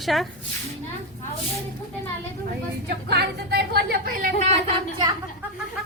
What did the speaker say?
चक्क आणि तर बोलल्या पहिल्यांदा आज आमच्या.